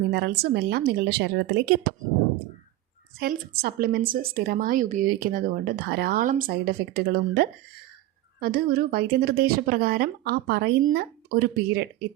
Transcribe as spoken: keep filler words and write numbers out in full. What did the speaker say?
മിനറൽസും എല്ലാം നിങ്ങളുടെ ശരീരത്തിലേക്ക് എത്തും. ഹെൽത്ത് സപ്ലിമെൻറ്റ്സ് സ്ഥിരമായി ഉപയോഗിക്കുന്നത് കൊണ്ട് ധാരാളം സൈഡ് എഫക്റ്റുകളുണ്ട്. അത് ഒരു വൈദ്യനിർദ്ദേശപ്രകാരം ആ പറയുന്ന ഒരു പീരീഡ്.